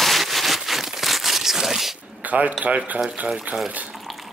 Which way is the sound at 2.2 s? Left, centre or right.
Right.